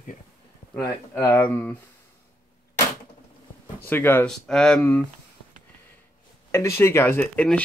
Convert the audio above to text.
Right, so guys, initially